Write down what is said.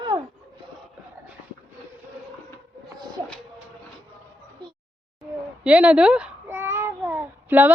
ಏನದು? ಫ್ಲವರ್.